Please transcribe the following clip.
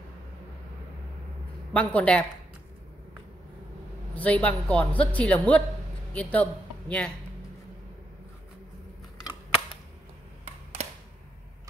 Băng còn đẹp, dây băng còn rất chi là mướt, yên tâm nha.